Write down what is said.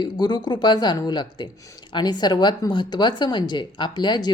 गुरुकृपा जाणवू लागते. आणि सर्वात महत्त्वाचं म्हणजे आपल्या.